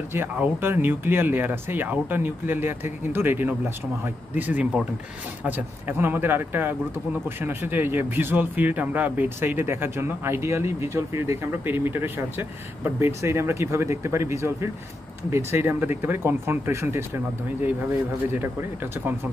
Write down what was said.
যে outer nuclear layer আছে, এই outer nuclear layer থেকে কিন্তু রেটিনোব্লাস্টোমা হয়। This is important. আচ্ছা, এখন আমাদের আরেকটা গুরুত্বপূর্ণ কোশ্চেন আসে যে এই যে ভিজুয়াল ফিল্ড আমরা বেড সাইডে দেখার জন্য, ideally visual field দেখে আমরা পেরিমিটারের সাহায্যে, বাট বেড সাইডে আমরা কীভাবে দেখতে পারি visual field? Bed সাইডে আমরা দেখতে পারি কনফ্রন্টেশন টেস্টের মাধ্যমে, যে এইভাবে এইভাবে যেটা করে, এটা হচ্ছে।